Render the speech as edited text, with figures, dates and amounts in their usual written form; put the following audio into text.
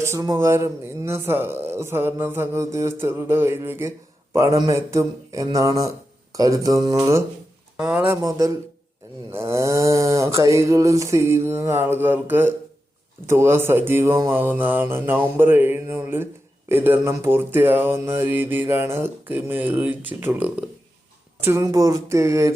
മുഖാന്തരം ഇന്ന് സഹകരണ സംഘ ഉദ്യോഗസ്ഥരുടെ കയ്യിലേക്ക് പണം എത്തും എന്നാണ് കരുതുന്നത്. നാളെ മുതൽ കൈകളിൽ സ്വീകരിക്കുന്ന ആൾക്കാർക്ക് തുക സജീവമാകുന്നതാണ്. നവംബർ 7-നുള്ളിൽ വിതരണം പൂർത്തിയാകുന്ന രീതിയിലാണ് ക്രമീകരിച്ചിട്ടുള്ളത്. മസ്റ്ററിംഗ് പൂർത്തീകരിച്ച.